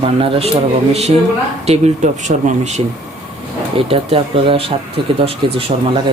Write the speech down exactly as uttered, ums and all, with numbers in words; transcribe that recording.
বার্নারের Sharma machine, table top Sharma machine. এটাতে আপনারা সাত থেকে দশ কেজি শর্মা লাগাই।